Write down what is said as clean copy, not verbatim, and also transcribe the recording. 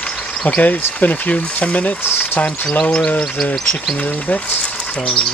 Okay, it's been a few 10 minutes. Time to lower the chicken a little bit. So.